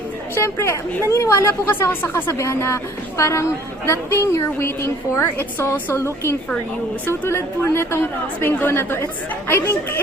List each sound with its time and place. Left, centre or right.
0.4 s a woman's voice: left
2.4 s a woman's voice: left
7.1 s a woman's voice: left